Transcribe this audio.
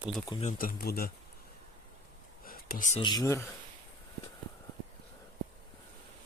По документах буде пасажир.